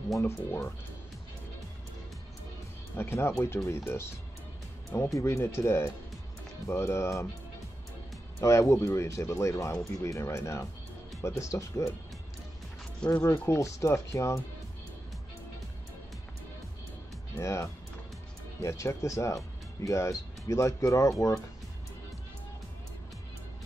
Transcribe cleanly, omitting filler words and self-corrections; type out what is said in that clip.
Wonderful work. I cannot wait to read this. I won't be reading it today, but oh, I will be reading it today, but later on. I won't be reading it right now. But this stuff's good. Very, very cool stuff, Kyung. Yeah. Yeah, check this out, you guys. If you like good artwork,